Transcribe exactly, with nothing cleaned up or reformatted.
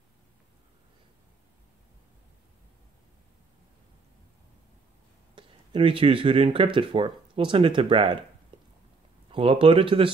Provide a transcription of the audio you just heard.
And we choose who to encrypt it for. We'll send it to Brad. We'll upload it to the